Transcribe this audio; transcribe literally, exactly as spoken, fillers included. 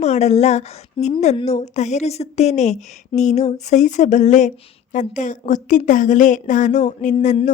ಮಾಡಲ್ಲ, ನಿನ್ನನ್ನು ತಯಾರಿಸುತ್ತೇನೆ. ನೀನು ಸಹಿಸಬಲ್ಲೆ ಅಂತ ಗೊತ್ತಿದ್ದಾಗಲೇ ನಾನು ನಿನ್ನನ್ನು.